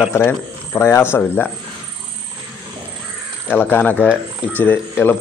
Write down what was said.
അത്രയും പ്രയാസമില്ല, ഇളക്കാനൊക്കെ ഇച്ചിരി.